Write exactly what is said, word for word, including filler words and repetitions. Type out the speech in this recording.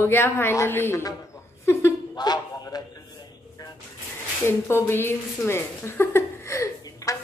हो गया finally. Info beans में।